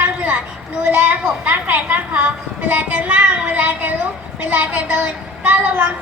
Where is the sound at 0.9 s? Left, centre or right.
Right.